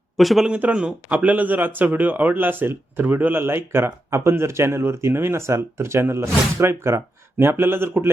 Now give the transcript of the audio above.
पशुपालक मित्रांनो, आपल्याला जर आजचा व्हिडिओ आवडला असेल तर व्हिडिओला लाईक करा. आपण जर चॅनलवरती नवीन असाल तर चॅनलला सबस्क्राईब करा आणि आपल्याला जर कुठल्या